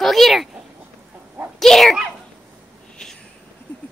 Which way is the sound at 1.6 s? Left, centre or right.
Centre.